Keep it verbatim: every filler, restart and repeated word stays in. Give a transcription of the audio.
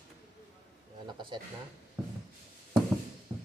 Yan, nakaset na.